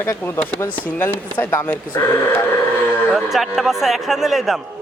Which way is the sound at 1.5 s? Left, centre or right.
Left.